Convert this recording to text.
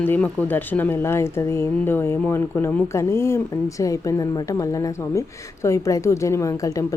మాకు దర్శనం ఎలా అవుతుంది ఏందో ఏమో అనుకున్నాము, కానీ మంచిగా అయిపోయింది అనమాట మల్లన్న స్వామి. సో ఇప్పుడైతే ఉజ్జయిని మహంకాళి టెంపుల్.